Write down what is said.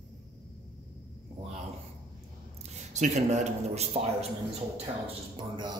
Wow. So you can imagine when there was fires, man, these whole towns just burned up.